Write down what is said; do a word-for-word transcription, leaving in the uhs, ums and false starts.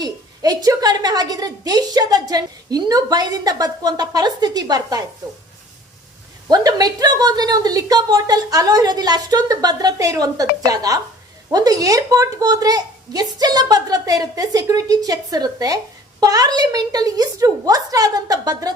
ಹೆಚ್ಚು ಕಡಿಮೆ ಆಗಿದ್ರೆ ದೇಶದ ಜನ ಇನ್ನೂ ಭಯದಿಂದ ಬದುಕುವಂತ ಪರಿಸ್ಥಿತಿ ಬರ್ತಾ ಇತ್ತು. ಒಂದು ಮೆಟ್ರೋಗೆ ಹೋದ್ರೆ ಒಂದು liquor bottle hello ಇರೋದಿಲ್ಲ, ಅಷ್ಟೊಂದು ಭದ್ರತೆ ಇರುವಂತದ್ದು ಜಾಗ. ಒಂದು ಏರ್ಪೋರ್ಟ್ಗೆ ಹೋದ್ರೆ ಎಷ್ಟೆಲ್ಲ ಭದ್ರತೆ ಇರುತ್ತೆ, ಸೆಕ್ಯೂರಿಟಿ ಚೆಕ್ಸ್ ಇರುತ್ತೆ. ಪಾರ್ಲಿಮೆಂಟ್ ಅಲ್ಲಿ ಇಷ್ಟು ವರ್ಸ್ಟ್ ಆದಂತ ಭದ್ರತೆ.